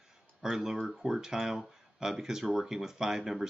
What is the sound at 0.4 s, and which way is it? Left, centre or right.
Speech, centre.